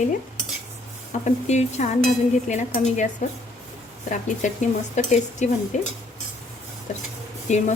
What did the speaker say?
आपण तीळ छान भाजून घेतले ना कमी गॅसवर, तर आपली चटणी मस्त टेस्टी बनते. तर तीळ मस्त.